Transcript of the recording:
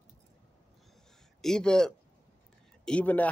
Even that.